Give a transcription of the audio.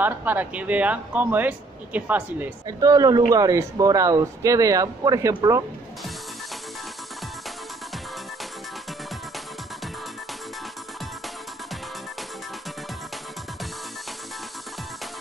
Para que vean cómo es y qué fácil es. En todos los lugares morados que vean, por ejemplo,